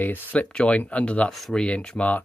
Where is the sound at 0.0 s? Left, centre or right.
Left.